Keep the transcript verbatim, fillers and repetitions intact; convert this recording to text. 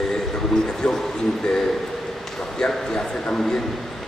La comunicación interracial que hace también.